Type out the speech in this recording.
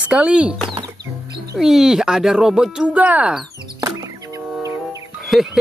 Sekali. Wih, ada robot juga.